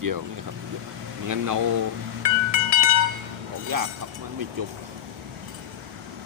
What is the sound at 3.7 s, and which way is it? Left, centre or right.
Speech, right.